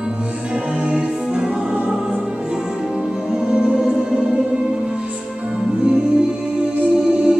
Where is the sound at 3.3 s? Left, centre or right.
Centre.